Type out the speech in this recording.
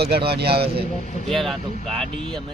બગાડવાની આવે છે. યાર, આ તો ગાડી અમે.